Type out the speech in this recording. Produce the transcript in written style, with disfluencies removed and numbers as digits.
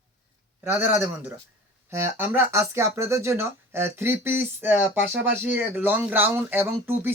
রাধে রাধে বন্ধুরা, হ্যাঁ, আমরা আজকে আপনাদের জন্য থ্রি পিস পাশাপাশি লং গ্রাউন্ড এবং টু পিস।